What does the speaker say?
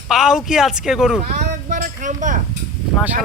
পাও কি আজকে গরুর? একবারে খাম্বা। মাশাআল্লাহ।